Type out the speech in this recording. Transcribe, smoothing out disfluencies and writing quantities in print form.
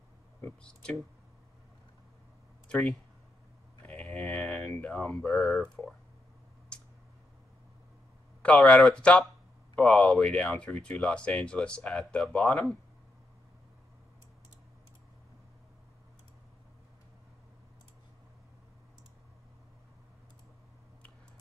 Oops, 2, 3, and number 4. Colorado at the top, all the way down through to Los Angeles at the bottom.